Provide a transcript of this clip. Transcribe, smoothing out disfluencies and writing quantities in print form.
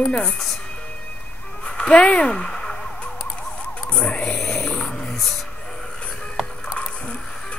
Donuts. Bam! Brains.